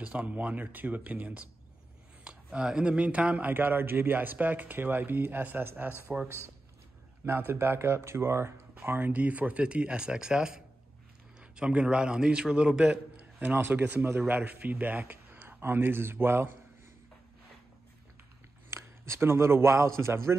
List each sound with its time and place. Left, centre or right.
0.0 s speech: right
2.2 s speech: centre; by 8.5 s right
8.8 s speech: right
9.2 s a man's voice: right
13.4 s speech: right
18.7 s speech: right